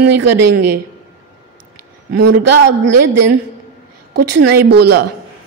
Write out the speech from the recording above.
नहीं करेंगे। मुर्गा अगले दिन कुछ नहीं बोला।